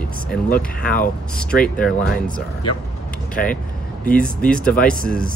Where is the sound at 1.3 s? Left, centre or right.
Centre.